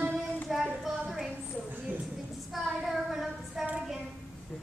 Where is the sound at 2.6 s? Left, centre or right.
Centre.